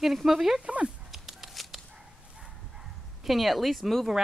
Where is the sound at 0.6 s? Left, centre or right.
Right.